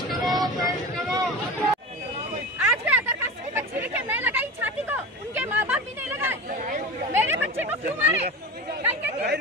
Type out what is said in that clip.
आज मैं other caste की बच्ची लेके मैं लगाई छाती को, उनके माँ बाप भी नहीं लगाए। मेरे बच्चे को क्यों मारे? कल के।